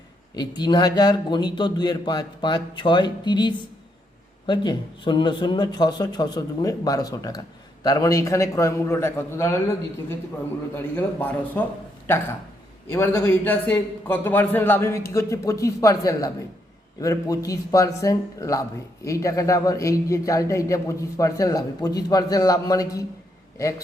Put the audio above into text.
এই 3000 গণিত দুইয়ের 5, 5 6 30 হয়েছে, 0 0 600, 600 দুগুণে 1200 টাকা। তার মানে এখানে ক্রয় মূল্যটা কত দাঁড়ালো? দ্বিতীয় ক্ষেত্রে ক্রয় মূল্য দাঁড়িয়ে গেল 1200 টাকা। এবার দেখো, এটা সে কত পার্সেন্ট লাভে বিক্রি করছে? 25% লাভে। এবারে 25% লাভে এই টাকাটা আবার এই যে চালটা, এটা 25% লাভে। 25% লাভ মানে কি? এক।